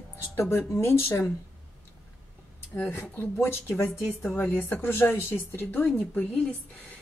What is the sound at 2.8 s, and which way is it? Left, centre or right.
A woman's voice, left.